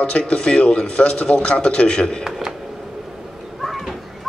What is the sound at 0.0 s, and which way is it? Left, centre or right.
A man's voice, left.